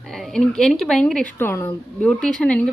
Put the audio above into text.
എനിക്ക് ഭയങ്കര ഇഷ്ടമാണ് ബ്യൂട്ടീഷ്യൻ. എനിക്ക്.